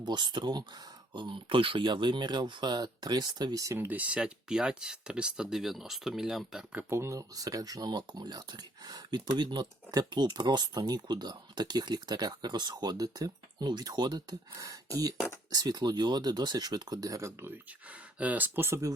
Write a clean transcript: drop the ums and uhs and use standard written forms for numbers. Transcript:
Бо струм, той, що я виміряв, 385-390 мА при повному зарядженому акумуляторі. Відповідно, тепло просто нікуди в таких ліхтарях розходити, ну, відходити, і світлодіоди досить швидко деградують. Способів